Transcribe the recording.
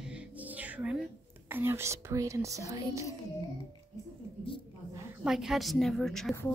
Shrimp, and you have to spray it inside. My cat's never tried before.